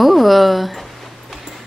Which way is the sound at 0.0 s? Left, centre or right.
Centre.